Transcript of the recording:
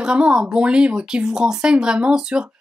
Vraiment un bon livre qui vous renseigne vraiment sur